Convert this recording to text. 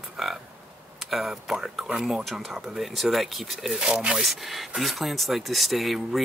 of bark or mulch on top of it, and so that keeps it all moist. These plants like to stay